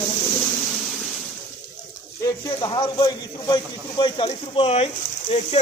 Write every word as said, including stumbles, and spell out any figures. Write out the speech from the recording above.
एकशे दहा रुपये, वीस रुपये, तीस रुपये, चाळीस रुपये, एकशे.